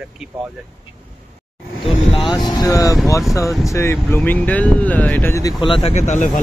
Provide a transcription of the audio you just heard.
কি পাওয়া যায়। তো লাস্ট ভরসা হচ্ছে এই ব্লুমিংডেল, এটা যদি খোলা থাকে তাহলে ভালো।